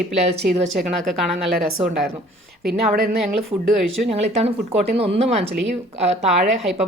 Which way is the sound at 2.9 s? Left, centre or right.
Right.